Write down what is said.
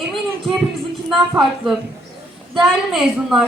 Eminim ki hepimizinkinden farklı. Değerli mezunlar,